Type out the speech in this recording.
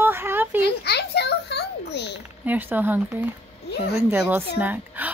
Happy. I'm so hungry. You're still hungry? Yeah, okay, we can get a little snack.